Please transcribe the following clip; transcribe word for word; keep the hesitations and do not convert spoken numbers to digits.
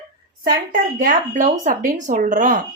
Centre gap blouse அப்படின்னு சொல்கிறோம்.